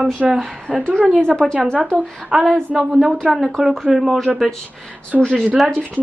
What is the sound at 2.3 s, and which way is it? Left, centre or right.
A woman's voice, centre.